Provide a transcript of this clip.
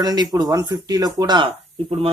చూడండి, ఇప్పుడు 150లో కూడా ఇప్పుడు.